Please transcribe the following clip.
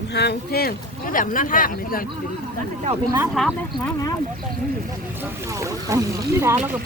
ห่างแห้งก็ดำหน้าทาบเลยจ้ะ เจ้าเป็นน้าท้ามไหมน้างาม ที่ดาแล้วก็